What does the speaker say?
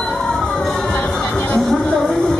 Un fuerte.